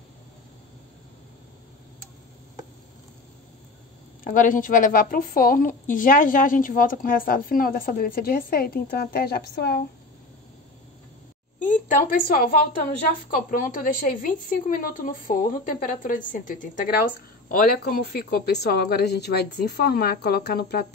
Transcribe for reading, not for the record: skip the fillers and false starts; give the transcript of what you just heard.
Agora a gente vai levar pro forno e já já a gente volta com o resultado final dessa delícia de receita. Então até já, pessoal! Então, pessoal, voltando, já ficou pronto. Eu deixei 25 minutos no forno, temperatura de 180 graus. Olha como ficou, pessoal. Agora a gente vai desenformar, colocar no prato.